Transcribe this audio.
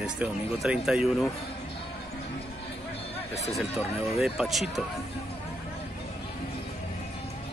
Este domingo 31, este es el torneo de Pachito.